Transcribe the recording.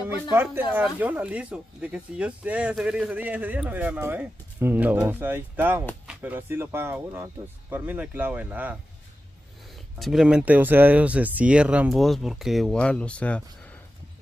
Mi parte, yo analizo de que si yo sé, se hubiera ido ese día no hubiera ganado, ¿eh? No. Entonces ahí estamos, pero así lo paga uno, entonces por mí no hay clavo de nada. Simplemente, o sea, ellos se cierran vos porque igual, o sea,